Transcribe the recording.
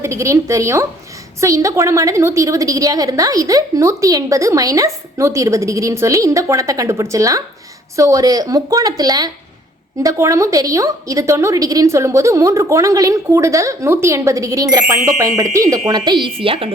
டிகிரின்னு தெரியும். ஸோ இந்த கோணமானது 120 டிகிரியாக இருந்தால் இது 180 மைனஸ் 120 டிகிரின்னு சொல்லி இந்த கோணத்தை கண்டுபிடிச்சிடலாம். ஸோ ஒரு முக்கோணத்தில் இந்த கோணமும் தெரியும், இது 90 டிகிரின்னு சொல்லும்போது மூன்று கோணங்களின் கூடுதல் 180 டிகிரிங்கிற பண்பை பயன்படுத்தி இந்த கோணத்தை ஈஸியாக.